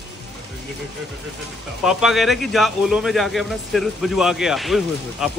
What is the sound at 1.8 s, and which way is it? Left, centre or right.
Speech, centre.